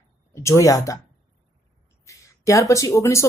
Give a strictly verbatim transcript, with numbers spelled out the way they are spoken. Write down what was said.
જોયા હતા. ત્યાર પછી ઓગણીસો.